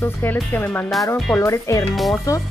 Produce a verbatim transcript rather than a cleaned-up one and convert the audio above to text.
Estos geles que me mandaron, colores hermosos.